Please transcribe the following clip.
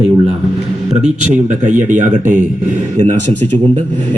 പ്രതീക്ഷയുടെ കയ്യടിയാകട്ടെ എന്ന് ആശംസിച്ചുകൊണ്ട്.